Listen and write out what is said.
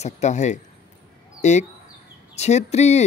सकता है। एक क्षेत्रीय।